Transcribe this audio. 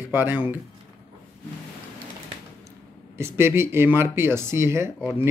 पा रहे होंगे। इस पर भी MRP 80 है और।